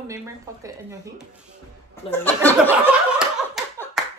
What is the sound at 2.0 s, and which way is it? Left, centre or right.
Speech, centre.